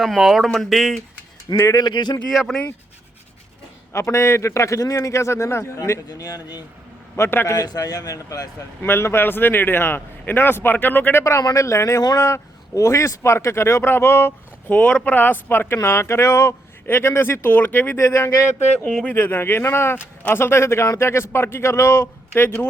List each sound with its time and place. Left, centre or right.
0.0 s speech: centre
1.5 s a man's voice: left
2.3 s speech: centre
3.9 s a man's voice: left
7.2 s speech: left
7.5 s speech: left
8.8 s speech: left
11.2 s a man's voice: left
13.8 s speech: left
14.7 s speech: left
17.9 s speech: left
19.0 s speech: left